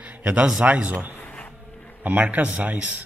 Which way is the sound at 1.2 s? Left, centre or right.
Left.